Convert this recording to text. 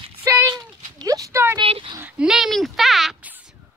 Saying you started naming facts.